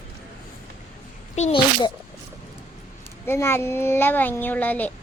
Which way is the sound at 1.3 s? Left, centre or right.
Left.